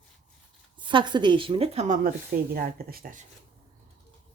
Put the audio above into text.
Saksı değişimini tamamladık sevgili arkadaşlar.